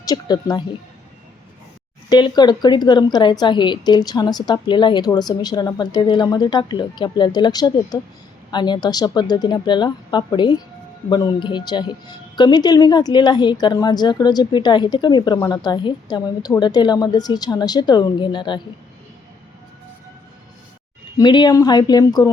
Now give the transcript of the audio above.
चिकटत नाही. तेल कडकडीत गरम करायचं आहे. तेल छान असं तापलेलं आहे. थोडंसं मिश्रण आपण ते तेलामध्ये टाकलं की आपल्याला ते लक्षात येतं. आणि आता अशा पद्धतीने आपल्याला पापडी बनवून घ्यायचे आहे. कमी तेल मी घातलेलं आहे, कारण माझ्याकडं जे पीठ आहे ते कमी प्रमाणात आहे, त्यामुळे मी थोड्या तेलामध्येच ही छान असे तळून घेणार आहे. Medium high flame करून.